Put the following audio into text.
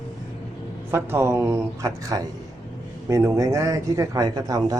ฟักทองผัดไข่ เมนูง่ายๆที่ใครๆก็ทำได้